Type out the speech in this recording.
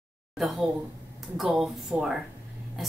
The whole goal for a